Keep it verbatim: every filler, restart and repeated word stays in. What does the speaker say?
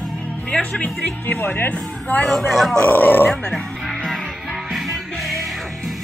Vi har så vidt drikke i våres. Nei da, dere har tre igjen, dere.